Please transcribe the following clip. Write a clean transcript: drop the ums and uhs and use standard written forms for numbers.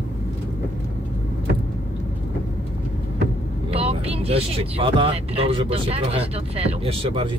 Dobra, deszczyk pada, dobrze, bo się trochę jeszcze bardziej.